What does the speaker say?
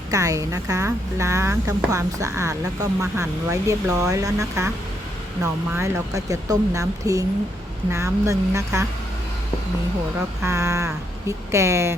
ไก่นะคะ ล้างทำความสะอาดแล้วก็มาหั่นไว้เรียบร้อยแล้วนะคะ หน่อไม้เราก็จะต้มน้ำทิ้งน้ำหนึ่งนะคะ มีโหระพาพริกแกง